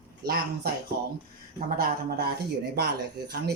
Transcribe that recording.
ลังใส่ของธรรมดาธรรมดาที่อยู่ในบ้านเลยคือครั้งนี้